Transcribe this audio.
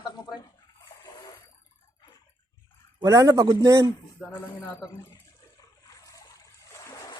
Mo, pre. Wala na, pagod na yan. Isda na lang hinatak mo.